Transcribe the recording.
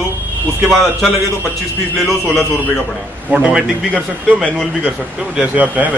उसके बाद अच्छा लगे तो 25 पीस ले लो, 1600 रुपए का पड़ेगा। ऑटोमेटिक भी कर सकते हो, मैनुअल भी कर सकते हो, जैसे आप चाहें।